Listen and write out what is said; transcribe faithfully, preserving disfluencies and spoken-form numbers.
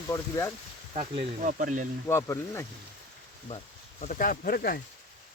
पावडरची बॅग टाकलेले नाही. वापरलेलं नाही. वापरली नाही. बरं, आता काय फरक आहे?